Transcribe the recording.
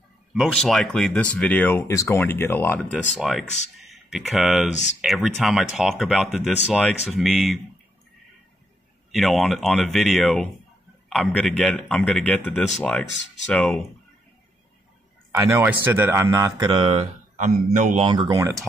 Most likely this video is going to get a lot of dislikes because every time I talk about the dislikes of me, you know, on a video, I'm gonna get the dislikes. So I know I said that I'm no longer going to talk.